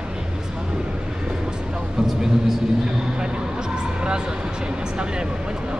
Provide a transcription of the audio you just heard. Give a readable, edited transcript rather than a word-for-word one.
Спортсмены на середину. Пробил ножку, сразу отвечай, не оставляй его, понял?